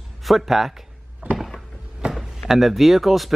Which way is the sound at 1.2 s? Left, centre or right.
Right.